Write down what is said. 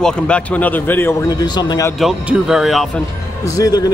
Welcome back to another video. We're going to do something I don't do very often. This is either going to